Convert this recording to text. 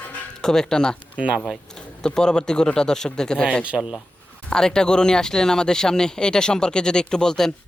খুব একটা না। না ভাই। তো পরবর্তী গরুটা দর্শকদেরকে হ্যাঁ দেখাই। ইনশাল্লাহ। আরেকটা গরু নিয়ে আসলেন আমাদের সামনে, এটা সম্পর্কে যদি একটু বলতেন।